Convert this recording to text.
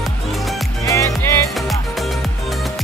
Bien, bien.